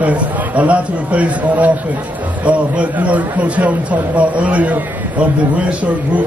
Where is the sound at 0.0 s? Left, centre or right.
Right.